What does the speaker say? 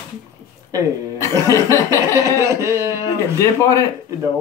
Like a dip on it? No.